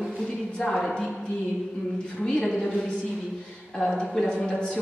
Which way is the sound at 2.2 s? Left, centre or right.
Centre.